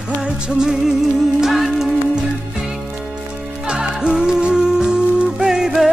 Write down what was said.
Cry to me. Ooh, baby.